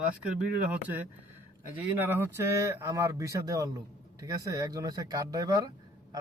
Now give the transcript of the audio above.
আজকের ভিডিওটা হচ্ছে এই যে ইনারা হচ্ছে আমার ভিসা দেওয়ার লোক, ঠিক আছে? একজন হচ্ছে কার ড্রাইভার।